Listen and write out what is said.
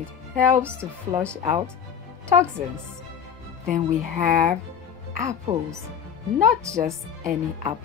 It helps to flush out toxins. Then we have apples, not just any apple.